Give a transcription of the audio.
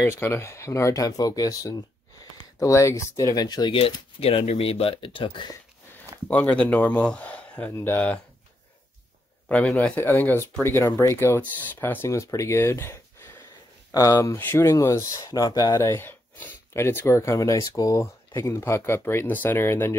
Was kind of having a hard time focus, and the legs did eventually get under me, but it took longer than normal. And but I mean, I think I was pretty good on breakouts. Passing was pretty good. Shooting was not bad. I did score kind of a nice goal, picking the puck up right in the center and then